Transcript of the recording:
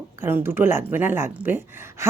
কারণ দুটো লাগবে না, লাগবে।